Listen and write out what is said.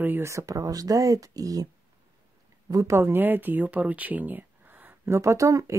Ее сопровождает и выполняет ее поручение. Но потом